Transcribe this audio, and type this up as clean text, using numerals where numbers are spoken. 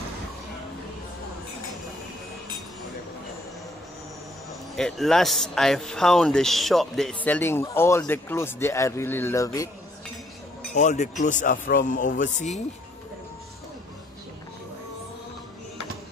At last, I found the shop that selling all the clothes that I really love it. All the clothes are from overseas.